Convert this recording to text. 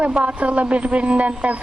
Ve batılı birbirinden.